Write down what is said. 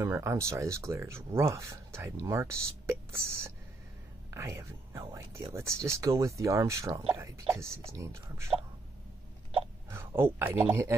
I'm sorry, this glare is rough. Tied Mark Spitz. I have no idea. Let's just go with the Armstrong guy because his name's Armstrong. Oh, I didn't hit.